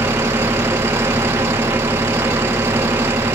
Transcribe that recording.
(no speech)